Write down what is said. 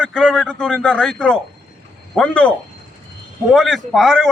Kilometre ದೂರಿಂದ ರೈತರು ಒಂದು police ಪಹರೆ.